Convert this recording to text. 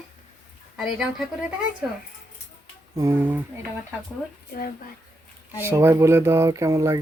আর এটা আমার ঠাকুরের দেখাইছো? এটা আমার ঠাকুর। এবার সবাই বলে দাও কেমন লাগছে।